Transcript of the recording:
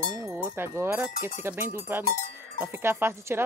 Um, o outro agora, porque fica bem duro pra ficar fácil de tirar.